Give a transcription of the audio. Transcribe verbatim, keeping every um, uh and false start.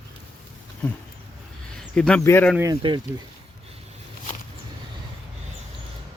ಇದನ್ನ ಬೇರಣವೆ ಅಂತ ಹೇಳ್ತೀವಿ.